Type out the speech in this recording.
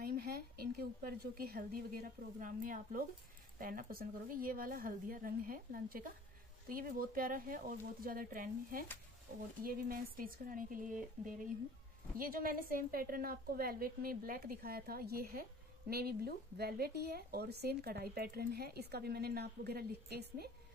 है इनके ऊपर, जो कि हल्दी वगैरह प्रोग्राम में आप लोग पहनना पसंद करोगे। ये वाला हल्दिया रंग है लांचे का, तो ये भी बहुत प्यारा है और बहुत ज़्यादा ट्रेंड में है। और ये भी मैं स्टिच कराने के लिए दे रही हूँ। ये जो मैंने सेम पैटर्न आपको वेलवेट में ब्लैक दिखाया था, ये है navy blue velvet ही है और सेम कढ़ाई पैटर्न है। इसका भी मैंने नाप वगैरह लिख के इसमें